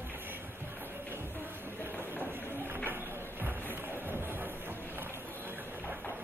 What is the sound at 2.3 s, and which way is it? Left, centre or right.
Music, right.